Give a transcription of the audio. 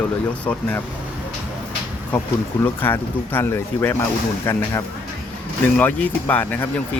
หรือยกซดนะครับ ขอบคุณคุณลูกค้าทุกๆท่านเลยที่แวะมาอุดหนุนกันนะครับ 120 บาทนะครับ ยังฟรี